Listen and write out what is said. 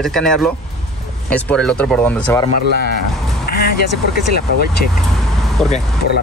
Escanearlo es por el otro por donde se va a armar la... Ah, ya sé por qué se le apagó el check. ¿Por qué? Por la